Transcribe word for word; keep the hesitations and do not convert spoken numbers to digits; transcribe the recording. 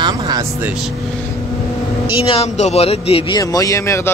هستش. اینم دوباره دبی ما یه مقدار.